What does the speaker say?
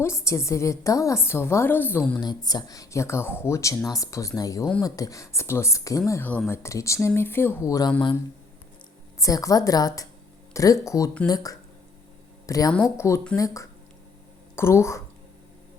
Гості завітала сова-розумниця, яка хоче нас познайомити з плоскими геометричними фігурами. Це квадрат, трикутник, прямокутник, круг.